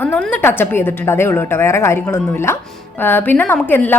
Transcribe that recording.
ഒന്ന് ടച്ചപ്പ് ചെയ്തിട്ടുണ്ട്, അതേ ഉള്ളൂ കേട്ടോ, വേറെ കാര്യങ്ങളൊന്നുമില്ല. പിന്നെ നമുക്ക് എല്ലാ